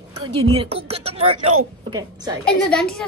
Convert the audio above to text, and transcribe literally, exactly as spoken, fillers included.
Good, you need to go get them right now. Okay, sorry guys. And the venti.